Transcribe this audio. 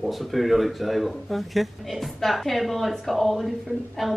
What's a periodic table? Okay. It's that table, it's got all the different elements.